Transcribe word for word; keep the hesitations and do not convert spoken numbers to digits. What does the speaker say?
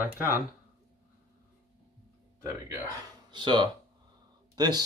I can. There we go. So this.